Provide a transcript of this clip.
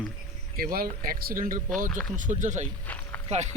এবার অ্যাক্সিডেন্টের পর যখন শয্যাশায়ী, প্রায়।